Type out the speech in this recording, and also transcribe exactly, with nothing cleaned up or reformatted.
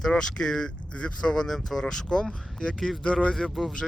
Трошки зіпсованим творожком, який в дорозі був вже.